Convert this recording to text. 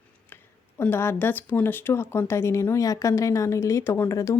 ಒಂದು ಅರ್ಧ ಸ್ಪೂನಷ್ಟು ಹಾಕ್ಕೊತಾ ಇದ್ದೀನಿ ನಾನು. ಯಾಕಂದರೆ ನಾನು ಇಲ್ಲಿ ತೊಗೊಂಡಿರೋದು.